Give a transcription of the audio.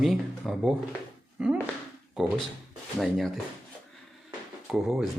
Або, ну, когось найняти. Когось.